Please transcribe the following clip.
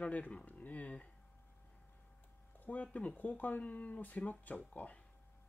られるもんね。こうやっても交換を迫っちゃおうか。